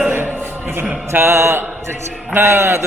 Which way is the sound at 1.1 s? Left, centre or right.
Right.